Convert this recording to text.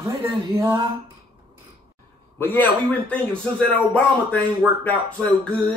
Play that here. But yeah, we've been thinking since that Obama thing worked out so good.